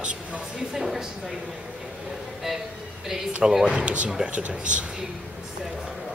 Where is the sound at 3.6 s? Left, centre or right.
Right.